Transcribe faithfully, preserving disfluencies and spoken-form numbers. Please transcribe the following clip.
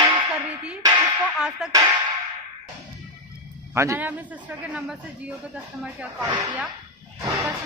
Use कर रही थी उसको आज तक। हाँ जी। मैंने अपने सिस्टर के नंबर से जियो पे customer care call किया।